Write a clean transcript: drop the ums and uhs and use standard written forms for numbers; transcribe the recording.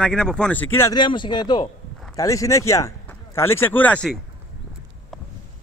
Να γίνει αποφώνηση. Κύριε Αντρέα μου, σε χαιρετώ. Καλή συνέχεια. Καλή ξεκούραση.